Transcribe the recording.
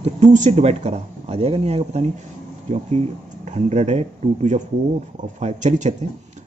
तो 2 से डिवाइड करा, आ जाएगा नहीं आएगा पता नहीं, क्योंकि 100 है, 2 2 या 4 और 5, चलिए चलते हैं।